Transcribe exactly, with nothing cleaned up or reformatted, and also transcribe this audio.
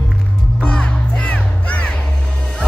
One, two, three.